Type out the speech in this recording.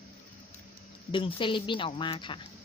ดึงเส้นริบบิ้นออกมาค่ะ